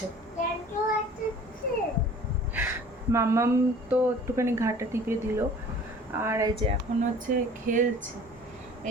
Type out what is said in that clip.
মাম্মাম তো একটুখানি ঘাটা টিপে দিল, আর এই যে এখন হচ্ছে খেলছে।